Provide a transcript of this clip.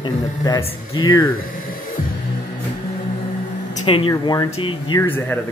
And the best gear. 10-year warranty, years ahead of the